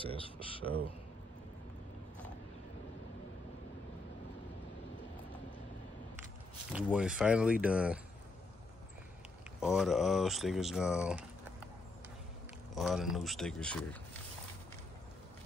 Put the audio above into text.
That's for sure. This boy finally done. All the old stickers gone. All the new stickers here.